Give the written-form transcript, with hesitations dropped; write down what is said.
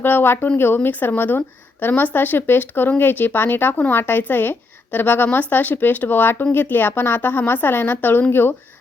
सगळं वाटून घेऊ मिक्सरमधून. तर मस्त अशी पेस्ट करून घ्यायची, पाणी टाकून वाटायचं आहे. तर बघा मस्त अशी पेस्ट वाटून घेतली आपण. आता हा मसाला आहे ना तळून घेऊ.